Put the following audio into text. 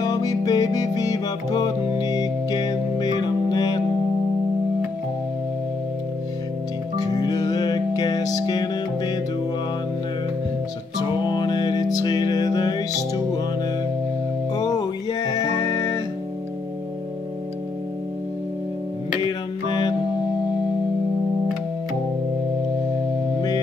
Og min baby, vi var på den igen midt om natten. De kyldede gas gennem vinduerne, så tårerne de trillede i stuerne. Oh yeah. Midt om natten. Midt.